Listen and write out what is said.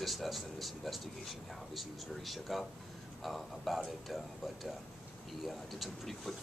Assist us in this investigation. Now, obviously, he was very shook up about it, but he did some pretty quick